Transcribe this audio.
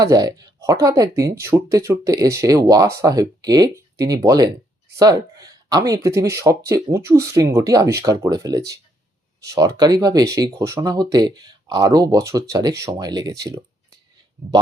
যায়, হঠাৎ একদিন ছুটতে ছুটতে এসে ওয়া সাহেবকে তিনি বলেন, স্যার, আমি পৃথিবীর সবচেয়ে উঁচু শৃঙ্গটি আবিষ্কার করে ফেলেছি। সরকারিভাবে সেই ঘোষণা হতে আরও বছর চারেক সময় লেগেছিল।